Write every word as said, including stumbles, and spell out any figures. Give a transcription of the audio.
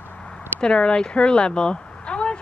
That are like her level. I wanna